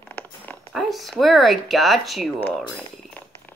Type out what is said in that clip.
I swear I got you already.